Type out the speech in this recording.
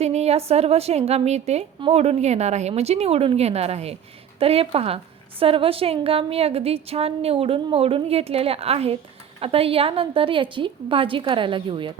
या सर्व शेंगा मी इथे मोडून घेणार आहे, म्हणजे निवडून घेणार आहे. तर हे पहा, सर्व शेंगा मी अगदी छान निवडून मोडून घेतलेल्या आहेत. आता यानंतर याची भाजी करायला घेऊयात.